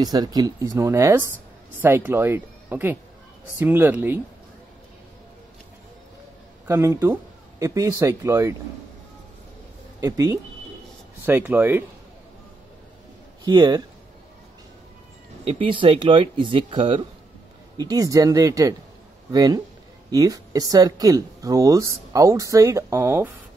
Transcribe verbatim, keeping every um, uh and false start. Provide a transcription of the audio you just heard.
The circle is known as cycloid. Okay. Similarly, coming to epicycloid. Epicycloid. Here, epicycloid is a curve. It is generated when if a circle rolls outside of